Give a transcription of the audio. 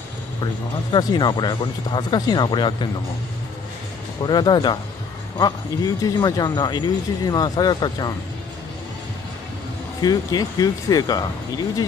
これ恥ずかしいな、これ。これちょっと恥ずかしいな、これやってんのも。これは誰だ。あ、入内島ちゃんだ。入内島さやかちゃん。9期生か。入内。